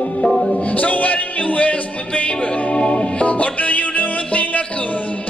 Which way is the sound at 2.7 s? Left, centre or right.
Left.